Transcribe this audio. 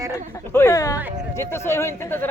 होय, जिथं सोय होईल तिथंच.